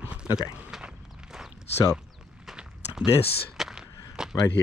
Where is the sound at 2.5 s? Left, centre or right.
Centre.